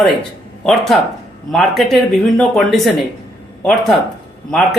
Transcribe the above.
অর্থাৎ মার্কেটের বিভিন্ন কন্ডিশনে, অর্থাৎ মার্কেট।